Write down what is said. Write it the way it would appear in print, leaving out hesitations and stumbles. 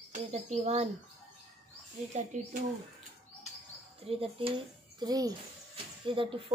331, 332, 333, 334.